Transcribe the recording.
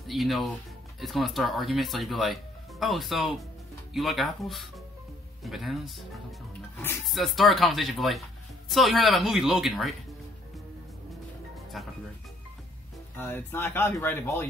You know it's gonna start an argument, so you'd be like, oh, so you like apples and bananas? Or something? I don't know. So start a conversation, but like, so you heard about that movie Logan, right? Is that copyright? It's not copyrighted. All